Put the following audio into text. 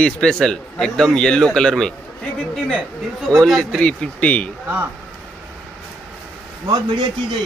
Special एकदम yellow colour में। 350 में, 350। ओनली 350। हाँ, बहुत बढ़िया चीज है।